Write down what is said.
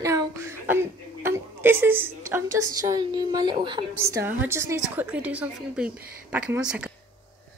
Now, I'm just showing you my little hamster. I just need to quickly do something. Be back in 1 second.